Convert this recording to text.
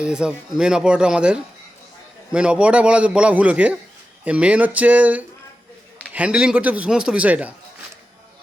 সব main operator আমাদের, main operator বলা বলা ভুল ওকে, মেন হচ্ছে হ্যান্ডেলিং করতে সমস্ত বিষয়টা।